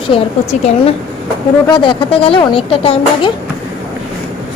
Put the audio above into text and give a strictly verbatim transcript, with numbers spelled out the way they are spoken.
Share করছি, কেননা পুরোটা দেখাতে গেলে অনেকটা টাইম লাগে।